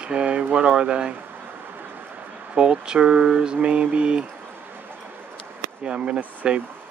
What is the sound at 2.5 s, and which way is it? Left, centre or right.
Speech, right.